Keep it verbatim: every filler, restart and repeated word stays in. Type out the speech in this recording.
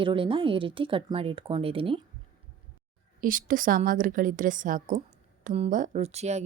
ಈರುಳ್ಳಿನ ಈ ರೀತಿ ಕಟ್ ಮಾಡಿ ಇಟ್ಕೊಂಡಿದ್ದೀನಿ. ಇಷ್ಟು ಸಾಮಗ್ರಿಗಳಿದ್ದರೆ ಸಾಕು, ತುಂಬ ರುಚಿಯಾಗಿ.